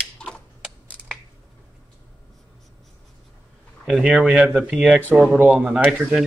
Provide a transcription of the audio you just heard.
And here we have the px orbital on the nitrogen.